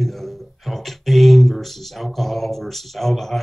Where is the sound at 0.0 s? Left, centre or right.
Centre.